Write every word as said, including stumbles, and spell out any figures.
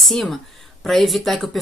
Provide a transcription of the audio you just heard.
Cima, para evitar que o